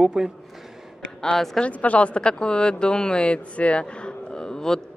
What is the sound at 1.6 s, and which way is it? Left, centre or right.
Speech, left.